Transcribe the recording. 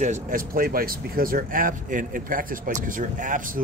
As play bikes because they're and practice bikes because they're absolutely.